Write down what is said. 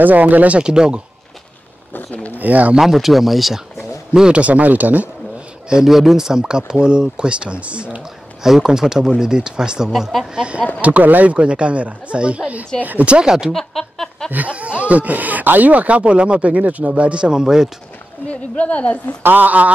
Naweza waongelesha kidogo? Yeah, mambo tu ya maisha. Mimi naitwa Samaritan, eh? And we are doing some couple questions. Are you comfortable with it, first of all? Tuko live kwenye kamera sahi. Cheka tu. Are you a couple ama pengine tunabahatisha mambo yetu? Ni brother na sister. Ah, ah.